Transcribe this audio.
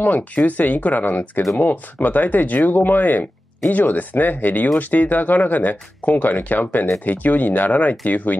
万9000いくらなんですけども、大体15万円以上ですね、利用していただかなきゃね、今回のキャンペーンね、適用にならないっていう風に。